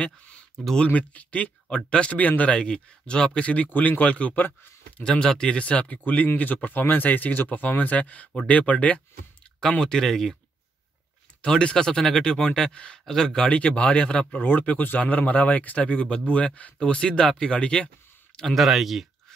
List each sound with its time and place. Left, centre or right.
0.0 s a sound: left
0.8 s speech: left
1.9 s speech: left
2.1 s speech: left
2.5 s speech: left
5.0 s speech: centre
5.6 s speech: left
5.9 s speech: left
9.6 s speech: centre
11.4 s speech: left
13.0 s speech: centre
13.4 s speech: left
14.4 s speech: left
18.4 s speech: centre